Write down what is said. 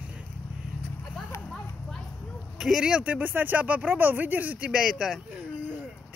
Кирилл, ты бы сначала попробовал, выдержит тебя это.